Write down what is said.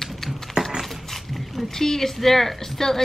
The tea is there still.